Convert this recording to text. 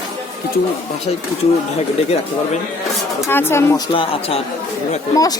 কিছু বাসায় কিছু ঢেকে রাখতে পারবেন। আচ্ছা। মশলা, আচার এগুলো রাখতে পারবেন। মশলা।